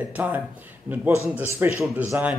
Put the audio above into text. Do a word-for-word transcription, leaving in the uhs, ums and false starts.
Time, and it wasn't a special design.